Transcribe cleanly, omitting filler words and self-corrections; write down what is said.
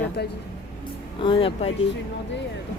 On n'a pas dit. On n'a pas dit. Je lui ai demandé.